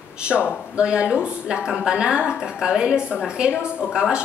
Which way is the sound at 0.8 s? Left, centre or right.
Right.